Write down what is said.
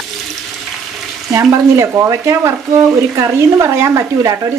ഞാൻ പറഞ്ഞില്ലേ, കോവയ്ക്ക വറുത്ത് ഒരു കറിയെന്ന് പറയാൻ പറ്റൂല കേട്ടോ, ഒരു